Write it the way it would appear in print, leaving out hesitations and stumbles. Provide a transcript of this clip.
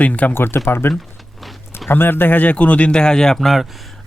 Income করতে পারবেন। আমার দেখা যায় কোনো দিন দেখা যায় আপনার।